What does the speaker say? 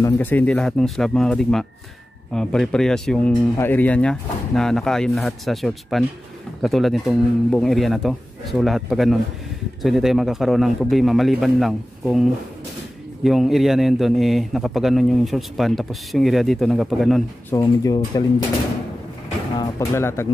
Kasi hindi lahat ng slab, mga kadigma, pare-parehas yung area niya na nakaayon lahat sa short span, katulad nitong buong area na to. So lahat pa ganun. So hindi tayo magkakaroon ng problema maliban lang kung yung area na yun doon eh nakapaganon yung short span, tapos yung area dito nagapaganon. So medyo challenging paglalatag.